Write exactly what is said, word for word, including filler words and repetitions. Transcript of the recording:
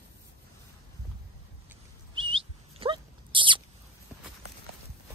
Come on.